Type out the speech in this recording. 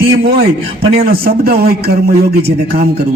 Team હોય પણ એનો શબ્દ હોય કર્મયોગી, જેને કામ કરવું.